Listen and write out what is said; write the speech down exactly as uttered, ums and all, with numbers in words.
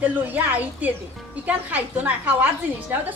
লইয়া আইতে দে, ইকান খাইতো না, খাওয়ার জিনিস না, ওটা।